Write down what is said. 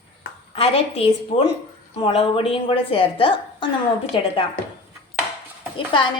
1/2 teaspoon മുളക് പൊടിയും കൂടെ ചേർത്ത് ഒന്ന് മൂപ്പിച്ചെടുക്കാം. ഈ പാൻ.